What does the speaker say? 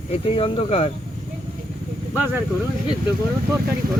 এতেই অন্ধকার। বাজার করো, সেদ্ধ করো, তরকারি করো।